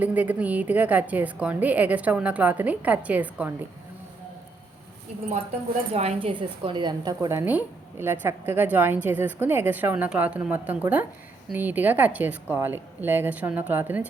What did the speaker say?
దగ్గర నీట్గా కట్ చేసుకోండి. ఎగస్ట్రా ఉన్న క్లాత్ని కట్ చేసుకోండి. ఇప్పుడు మొత్తం కూడా జాయిన్ చేసేసుకోండి. ఇదంతా కూడా ఇలా చక్కగా జాయిన్ చేసేసుకుని ఎగస్ట్రా ఉన్న క్లాత్ని మొత్తం కూడా నీట్గా కట్ చేసుకోవాలి. ఇలా ఎగస్ట్రా ఉన్న క్లాత్ని.